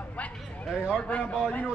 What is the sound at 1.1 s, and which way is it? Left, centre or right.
Speech, left.